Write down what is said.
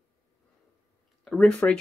Refrigeration.